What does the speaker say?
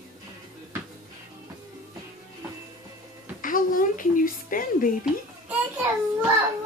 How long can you spin, baby?